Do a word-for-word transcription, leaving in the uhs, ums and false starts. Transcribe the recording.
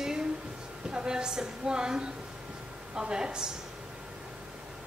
Of f sub one of x.